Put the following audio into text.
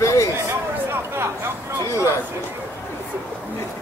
Face. Help yourself out. Help your own Two, actually.